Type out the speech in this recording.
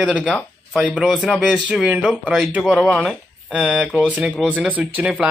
ചെയ്തെടുക്കാം. ഫൈബ്രോസിനെ അപേക്ഷിച്ച് വീണ്ടും റേറ്റ് കുറവാണ്. ക്രോസിന്റെ സ്വിച്ചിന്.